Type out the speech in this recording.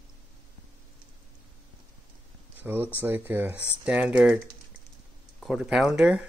So it looks like a standard quarter pounder.